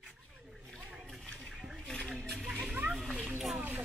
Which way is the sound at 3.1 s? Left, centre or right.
Right.